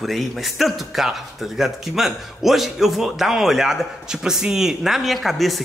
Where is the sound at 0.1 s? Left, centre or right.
Centre.